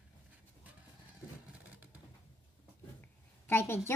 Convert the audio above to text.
Try pejjo.